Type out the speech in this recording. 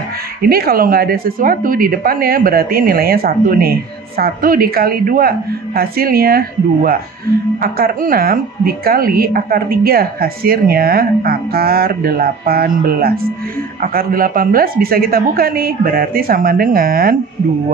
Ini kalau nggak ada sesuatu di depannya berarti nilainya 1 nih. 1 dikali 2 hasilnya 2. Akar 6 dikali akar 3 hasilnya akar 18. Akar 18 bisa kita buka nih, berarti sama dengan 2.